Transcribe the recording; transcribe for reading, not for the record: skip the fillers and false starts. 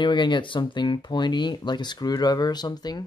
We're gonna get something pointy, like a screwdriver or something.